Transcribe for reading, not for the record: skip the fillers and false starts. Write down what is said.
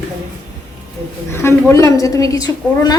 আমি বললাম যে তুমি কিছু করো না।